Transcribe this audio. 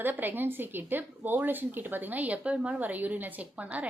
அதாவது ப்ரெக்னன்சி கிட்டு, ஓவுலேஷன் கிட்டு பார்த்தீங்கன்னா எப்போ வேணுமாலும் வர யூரினை செக் பண்ணால்.